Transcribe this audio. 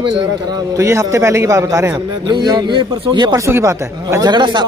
तो ये हफ्ते पहले की बात बता रहे हैं आप? ये परसों की बात है। झगड़ा।